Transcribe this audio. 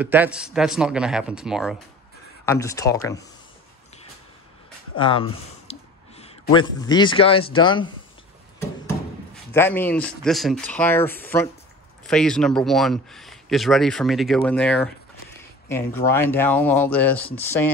But that's not going to happen tomorrow. I'm just talking. With these guys done, that means this entire front phase number one is ready for me to go in there and grind down all this and sand.